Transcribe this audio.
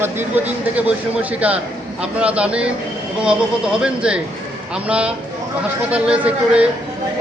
দীর্ঘদিন থেকে বৈষম্য শিকার। আপনারা জানেন এবং অবগত হবেন যে আমরা হাসপাতালের সেক্টরে।